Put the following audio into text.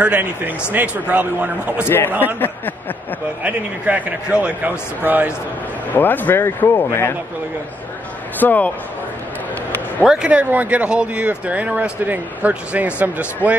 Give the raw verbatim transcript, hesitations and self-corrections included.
Hurt anything. Snakes were probably wondering what was Yeah. going on, but, but I didn't even crack an acrylic. I was surprised. Well, that's very cool, man. It held up really good. So, where can everyone get a hold of you if they're interested in purchasing some display?